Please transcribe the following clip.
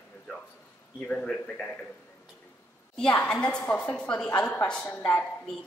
Jobs, even with mechanical engineering degree. Yeah, and that's perfect for the other question that we